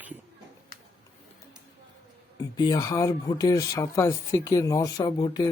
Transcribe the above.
বিহার ভোটের 27 থেকে 900 ভোটের।